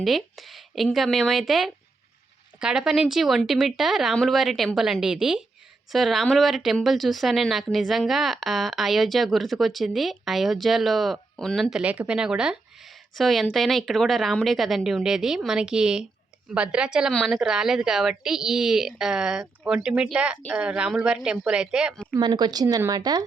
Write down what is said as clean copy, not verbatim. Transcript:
ఇంకా మేమైతే కడప నుంచి ఒంటిమిట్ట రాములవారి టెంపుల్ అండి ఇది. సో రాములవారి టెంపుల్ చూస్తానే నాకు నిజంగా అయోధ్య గుర్తుకొచ్చింది. అయోధ్యలో ఉన్నంత లేకపోయినా కూడా సో ఎంతైనా ఇక్కడ కూడా రాముడే కదండి ఉండేది. మనకి భద్రాచలం మనకు రాలేదు కాబట్టి ఈ ఒంటిమిట్ట రాములవారి టెంపుల్ అయితే మనకు వచ్చిందనమాట.